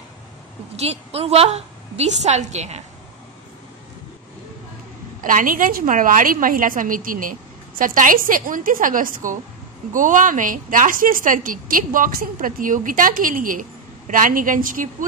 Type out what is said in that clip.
वह 20 साल के हैं। रानीगंज मारवाड़ी महिला समिति ने 27 से 29 अगस्त को गोवा में राष्ट्रीय स्तर की किक बॉक्सिंग प्रतियोगिता के लिए रानीगंज की।